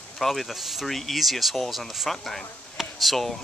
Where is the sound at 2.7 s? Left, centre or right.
Centre.